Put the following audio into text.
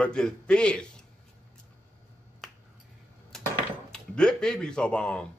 But this fish be so bomb.